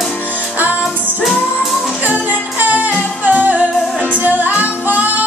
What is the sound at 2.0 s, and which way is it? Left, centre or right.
Music, right.